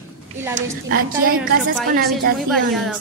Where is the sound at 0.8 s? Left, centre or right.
Right.